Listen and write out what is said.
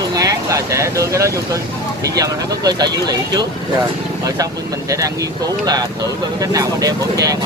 Phương án là sẽ đưa cái đó vô cơ, bây giờ mình phải có cơ sở dữ liệu trước. Rồi xong mình sẽ đang nghiên cứu là thử coi cái cách nào mà đeo khẩu trang.